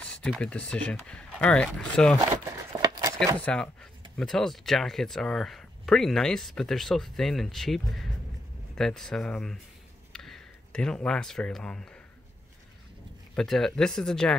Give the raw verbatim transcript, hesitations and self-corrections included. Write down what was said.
Stupid decision. All right, so let's get this out. Mattel's jackets are pretty nice, but they're so thin and cheap that um, they don't last very long. But uh, this is the jacket.